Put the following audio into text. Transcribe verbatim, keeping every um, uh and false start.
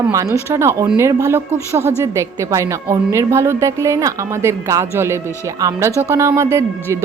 মানুষটা না অন্যের ভালো খুব সহজে দেখতে পায় না, অন্যের ভালো দেখলেই না আমাদের গা জ্বলে বেশি। আমরা যখন আমাদের যে।